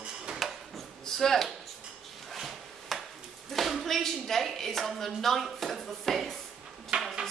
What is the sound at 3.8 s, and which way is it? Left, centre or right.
A woman's voice, centre.